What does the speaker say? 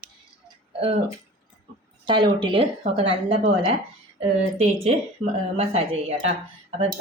തലോട്ടിൽ ഒക്കെ നല്ല പോലെ തേച്ച് മസാജ് ചെയ്യുക കേട്ടോ. അപ്പം.